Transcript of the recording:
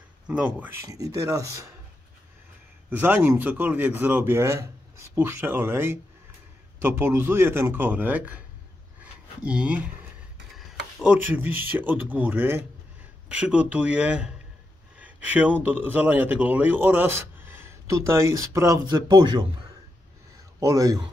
No właśnie, i teraz zanim cokolwiek zrobię, spuszczę olej, to poluzuję ten korek i oczywiście od góry przygotuję się do zalania tego oleju oraz tutaj sprawdzę poziom oleju.